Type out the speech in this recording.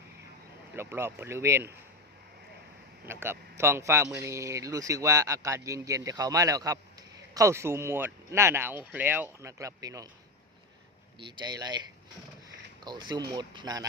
รอบๆ บริเวณนะครับ ท้องฟ้ามื้อนี้รู้สึกว่าอากาศเย็นๆ จะเข้ามาแล้วครับ เข้าสู่โหมดหน้าหนาวแล้วนะครับพี่น้อง ดีใจหลาย เข้าสู่โหมดหน้าหนาว